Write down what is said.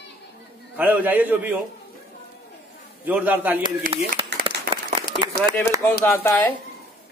खड़े हो जाइए जो भी हो, जोरदार तालियां इनके लिए। तीसरा लेवल कौन सा आता है?